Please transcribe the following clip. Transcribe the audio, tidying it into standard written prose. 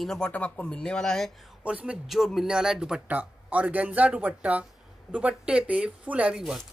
Inner bottom आपको मिलने वाला है और इसमें जो मिलने वाला है दुपट्टा, ऑर्गेन्जा दुपट्टा, दुपट्टे पे full heavy work.